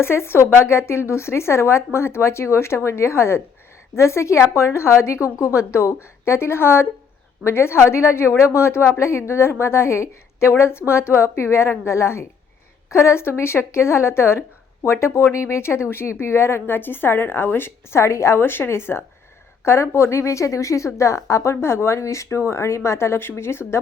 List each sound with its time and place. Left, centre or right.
0.0 s a woman's voice: left